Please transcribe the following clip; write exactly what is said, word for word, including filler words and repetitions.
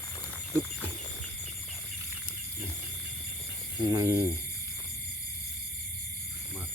อึ๊บ นี่ มา